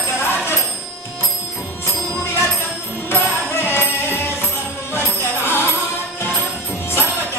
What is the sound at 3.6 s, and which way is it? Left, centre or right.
Music, left.